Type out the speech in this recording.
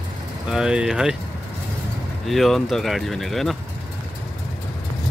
है है, यो हो नि त गाडी भनेको होइन।